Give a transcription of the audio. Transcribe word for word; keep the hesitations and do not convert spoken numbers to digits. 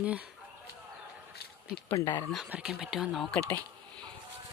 നിപ്പുണ്ടായിരുന്നു, പറിക്കാൻ പറ്റുമോ നോക്കട്ടെ.